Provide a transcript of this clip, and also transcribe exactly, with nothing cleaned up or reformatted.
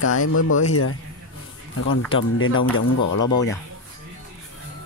Cái mới mới gì đấy. Con trầm liên đông giống của Lobo nhỉ.